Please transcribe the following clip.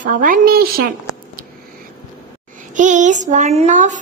Our nation. He is one of